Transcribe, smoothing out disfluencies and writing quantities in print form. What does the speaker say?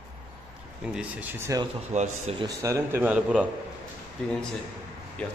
İndi isə keçək otaqları sizə göstərim. Deməli, bura birinci yataq.